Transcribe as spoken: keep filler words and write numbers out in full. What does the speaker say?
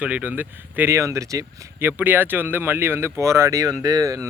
சொல்லிட்டு வந்து தெரிய வந்துருச்சு. எப்படியாச்சும் வந்து மல்லி வந்து போராடி வந்து.